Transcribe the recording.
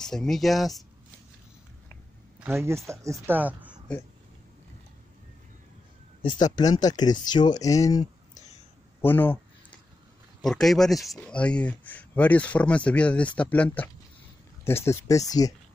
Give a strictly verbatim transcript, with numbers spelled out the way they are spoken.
Semillas. Ahí está, esta, eh, esta planta creció en, bueno, porque hay varias, hay varias formas de vida de esta planta, de esta especie.